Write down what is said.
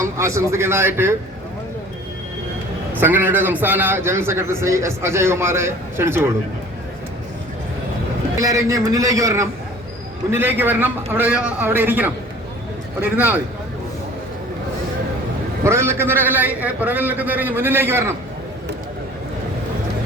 ആശംസിക്കുന്നതായിട്ട് സംഘടനയുടെ സംസ്ഥാന general secretary Shri S അജയകുമാറെ ക്ഷണിച്ചുകൊള്ളുന്നു. എല്ലാവരും ഇനി മുന്നിലേക്ക് വരണം, മുന്നിലേക്ക് വരണം. അവിടെ ഇരിക്കണം, അവിടെ ഇരുന്നാൽ മതി. പുറകിൽ നിൽക്കുന്നവരെ മുന്നിലേക്ക് വരണം.